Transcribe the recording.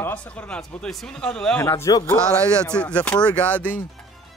Nossa, Coronado, você botou em cima do carro do Léo. Renato jogou. Caralho, você é forgado, hein?